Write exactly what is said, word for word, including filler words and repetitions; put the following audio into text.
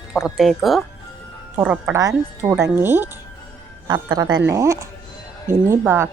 പുറത്തേക്ക് പുറപ്പെടാൻ തുടങ്ങി. അത്ര തന്നെ. ഇനി ബാക്കി.